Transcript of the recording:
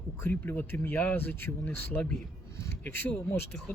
Укріплювати м'язи, чи вони слабі. Якщо ви можете ходити,